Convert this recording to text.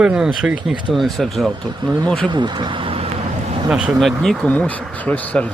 Впевнений, що їх ніхто не саджав тут. Ну не може бути. Нащо на дні комусь щось саджати.